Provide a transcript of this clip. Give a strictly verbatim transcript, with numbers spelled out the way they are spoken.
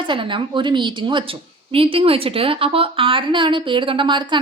ചലനം ഒരു മീറ്റിംഗ് വെച്ചു. മീറ്റിംഗ് വെച്ചിട്ട് അപ്പോൾ ആരിനാണ് പേടിത്തൊണ്ടന്മാർക്കാണ്.